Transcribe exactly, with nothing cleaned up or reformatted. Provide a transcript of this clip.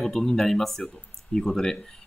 ことになりますよということで。